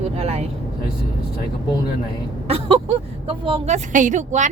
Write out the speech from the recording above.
ชุดอะไร ใส่กระโปรงเดือนไหน กระโปรงก็ใส่ทุกวัน